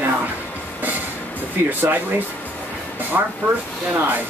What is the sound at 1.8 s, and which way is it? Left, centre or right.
Speech, right.